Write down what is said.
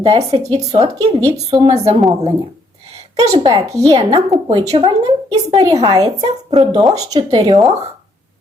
10% від суми замовлення. Кешбек є накопичувальним і зберігається впродовж 4